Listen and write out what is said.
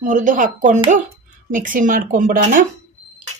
ಮುರಿದು ಹಾಕ್ಕೊಂಡು ಮಿಕ್ಸಿ ಮಾಡ್ಕೊಂಬಿಡೋಣ.